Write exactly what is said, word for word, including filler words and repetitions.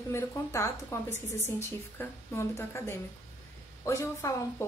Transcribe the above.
Primeiro contato com a pesquisa científica no âmbito acadêmico. Hoje eu vou falar um pouco.